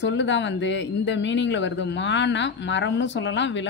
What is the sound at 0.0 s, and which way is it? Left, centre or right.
Speech, left.